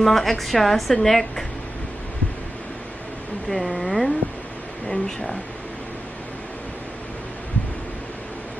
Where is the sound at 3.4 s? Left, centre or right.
Centre.